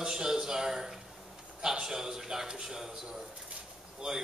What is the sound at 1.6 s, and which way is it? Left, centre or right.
A man's voice, centre.